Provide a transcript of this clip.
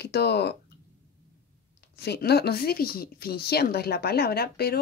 Poquito, no sé si fingiendo es la palabra, pero